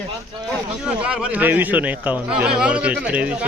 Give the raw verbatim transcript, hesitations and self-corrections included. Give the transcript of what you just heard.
ત્રેવીસો ને એકાવન રૂપિયાનો ભાવ છે, ત્રેવીસો.